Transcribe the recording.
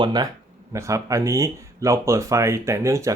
นะครับ อันนี้เราเปิดไฟแต่เนื่องจาก